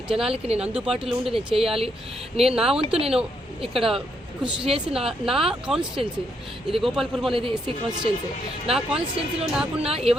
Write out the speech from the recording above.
జనాలకి నేను అందుబాటులో ఉండి నేను చేయాలి. నేను నా వంతు నేను ఇక్కడ కృషి చేసి నా కాన్స్టిట్యున్సీ ఇది గోపాలపురం అనేది ఎస్సీ కాన్స్టిట్యున్సీ. నా కాన్స్టిట్యున్సీలో నాకున్న.